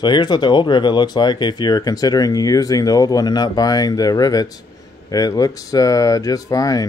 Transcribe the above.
So here's what the old rivet looks like if you're considering using the old one and not buying the rivets. It looks just fine.